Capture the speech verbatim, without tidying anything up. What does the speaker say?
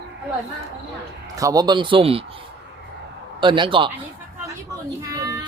อร่อยมากเลยเนี่ย เขาว่าเบิ้งซุ่ม เอิ้นหยังเกาะ อันนี้ฟักทองญี่ปุ่นค่ะ